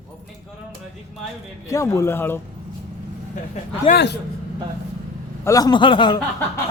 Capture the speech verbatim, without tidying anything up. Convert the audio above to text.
Opening કરવાનું નજીકમાં આવ્યું ને એટલે. ક્યાં બોલે હાળો? ક્યાં? અલા મારા હાળો.